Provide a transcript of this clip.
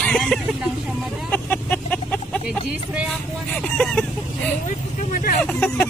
Nandun lang siya, madam. Kay Gisre ako na, madam. Uy, ka, madam.